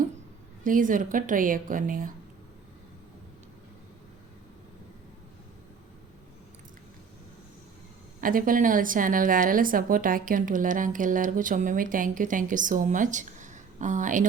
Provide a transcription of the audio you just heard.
Please ಒರ್ಕ try ಹಾಕೋ. അതേപോലെ ഞങ്ങളുടെ ചാനൽ ആരെല്ലാം ಸಪೋರ್ಟ್ ಹಾಕಿ ಉಂಟುಲ್ಲಾರ ಅಂಕ ಎಲ್ಲರಿಗೂ ಚೊಮ್ಮೆ thank you, thank you so much. ಇನ್ನು.